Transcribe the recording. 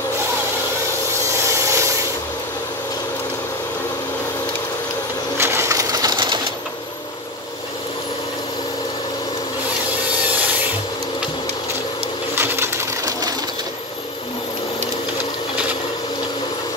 (no speech)